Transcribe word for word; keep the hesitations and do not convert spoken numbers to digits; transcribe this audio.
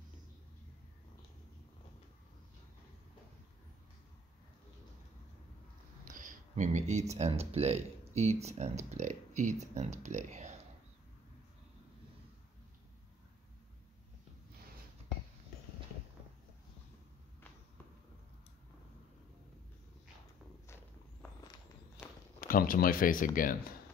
Mimi, eat and play, eat and play, eat and play. Come to my face again.